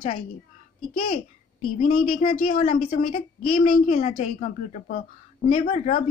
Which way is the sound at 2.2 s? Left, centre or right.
Left.